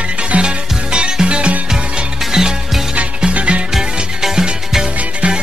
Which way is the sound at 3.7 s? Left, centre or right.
Centre.